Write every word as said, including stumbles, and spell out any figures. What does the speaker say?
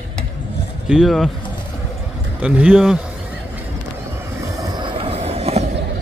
Hier, dann hier.